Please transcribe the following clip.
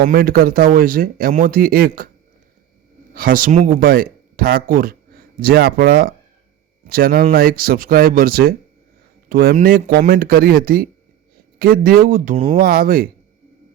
Comment કરતા હોય છે. એમાંથી એક હસમુખભાઈ ઠાકોર, જે આપણા ચેનલના એક સબસ્ક્રાઈબર છે, તો એમને એક કોમેન્ટ કરી હતી કે દેવ ધૂણવા આવે.